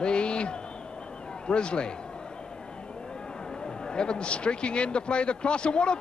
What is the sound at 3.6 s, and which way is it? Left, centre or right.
A man's voice, left.